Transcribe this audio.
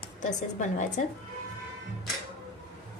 तसेच बनवायचं.